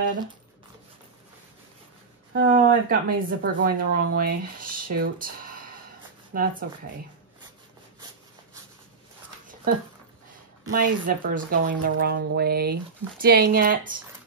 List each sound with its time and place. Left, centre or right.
2.3 s speech: right
6.3 s speech: right
10.7 s speech: right